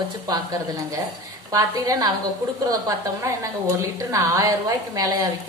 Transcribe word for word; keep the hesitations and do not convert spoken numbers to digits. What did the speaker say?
வச்சு பார்க்கறது இல்லைங்க. பார்த்தீங்கன்னா நான் அவங்க கொடுக்குறத பார்த்தோம்னா என்னங்க, ஒரு லிட்டர் நான் ஆயிரம் ரூபாய்க்கு மேலேயா விற்க.